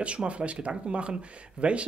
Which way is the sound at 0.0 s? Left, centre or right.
Right.